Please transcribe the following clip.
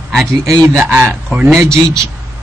At either a Carnegie.